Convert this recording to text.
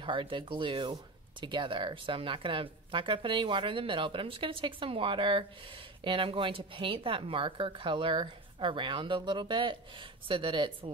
Hard to glue together. So I'm not gonna put any water in the middle, but I'm just gonna take some water and I'm going to paint that marker color around a little bit so that it's